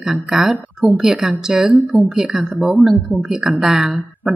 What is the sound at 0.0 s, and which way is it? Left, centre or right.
A woman's voice, centre.